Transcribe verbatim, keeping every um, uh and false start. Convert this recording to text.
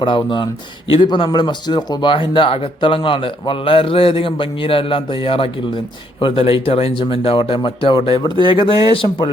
പ്പെടാവുന്നതാണ്. ഇതിപ്പോൾ നമ്മൾ മസ്ജിദ് ഖുബാഹിന്റെ അകത്തളങ്ങളാണ്. വളരെയധികം ഭംഗിയിലെല്ലാം തയ്യാറാക്കിയിട്ടുള്ളത്. ഇവിടുത്തെ ലൈറ്റ് അറേഞ്ച്മെന്റ് ആവട്ടെ, മറ്റാവട്ടെ, ഇവിടുത്തെ ഏകദേശം പള്ളി.